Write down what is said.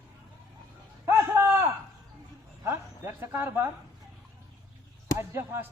হ্যাঁ, দেখছে কারবার। 4টা 5।